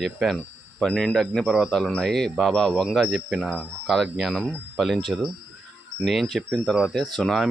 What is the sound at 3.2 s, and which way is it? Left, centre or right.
Speech, centre.